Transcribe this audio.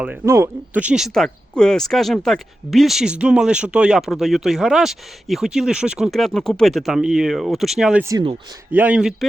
Ну, точніше так, скажімо так, більшість думали, що то я продаю той гараж, і хотіли щось конкретно купити там і уточняли ціну. Я їм відписав.